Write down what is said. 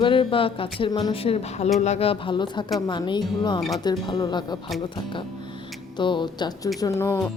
পরিবারের বা কাছের মানুষের ভালো লাগা ভালো থাকা মানেই হলো আমাদের ভালো লাগা ভালো থাকা। তো চাচুর জন্য।